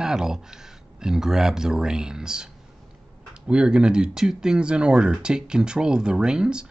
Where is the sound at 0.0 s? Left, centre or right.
Centre.